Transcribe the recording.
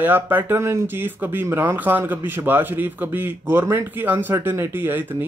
Pattern in chief कभी इमरान खान, कभी शहबाज शरीफ, कभी गवर्नमेंट की अनसर्टेनिटी है इतनी।